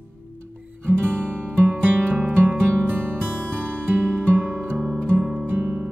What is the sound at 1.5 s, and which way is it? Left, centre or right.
Music, right.